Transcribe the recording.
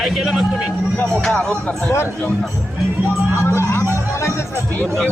काय केलं मग तुम्ही? इतका मोठा आरोप करताय.